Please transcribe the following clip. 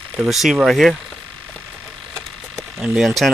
The receiver right here and the antenna.